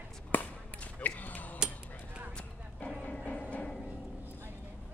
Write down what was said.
Nope.